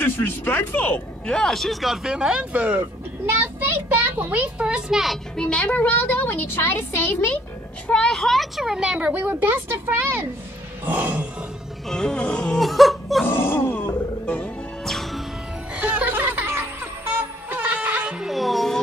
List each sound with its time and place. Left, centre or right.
0.5 s a woman's voice: left
1.2 s a child's voice: centre
5.4 s a woman's voice: centre; by 7.3 s left
7.9 s speech: centre
8.7 s speech: centre
9.1 s a woman's voice: right
10.9 s speech: centre
11.9 s music: centre
13.3 s groan: left
13.8 s music: left
14.9 s music: centre
15.7 s music: centre
16.4 s music: right
17.5 s music: centre